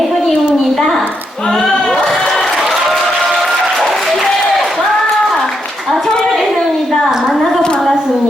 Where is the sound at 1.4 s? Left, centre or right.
Centre.